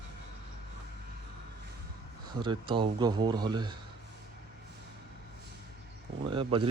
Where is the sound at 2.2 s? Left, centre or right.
Centre.